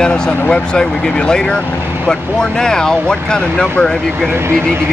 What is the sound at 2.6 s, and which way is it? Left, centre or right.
Speech, centre.